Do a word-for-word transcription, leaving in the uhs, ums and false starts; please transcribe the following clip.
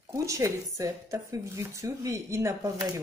Куча рецептов и в ютубе, и на поварёшке.